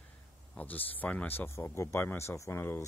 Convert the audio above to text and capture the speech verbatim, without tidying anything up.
I'll just find myself, I'll go buy myself one of those.